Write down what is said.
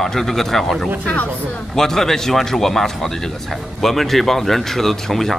这个太好吃，太好吃了。我特别喜欢吃我妈炒的这个菜，我们这帮人吃的都停不下。